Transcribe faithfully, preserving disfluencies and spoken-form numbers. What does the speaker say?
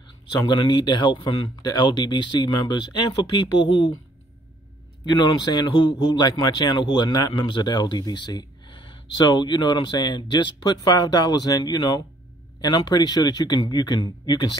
So I'm gonna need the help from the L D B C members and for people who, you know what I'm saying, who, who like my channel, who are not members of the L D B C. So, you know what I'm saying, just put five dollars in, you know, and I'm pretty sure that you can, you can, you can.